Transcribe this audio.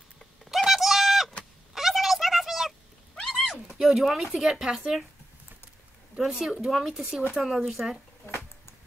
Come back here! I have so many snowballs for you. Yo, do you want me to get past there? Do you want to see? Do you want me to see what's on the other side?